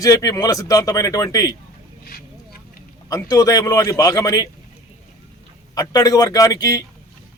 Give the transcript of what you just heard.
BJP మూల సిద్ధాంతమైనటువంటి అంత్యోదయంలో అది భాగమని, అట్టడుగు వర్గానికి.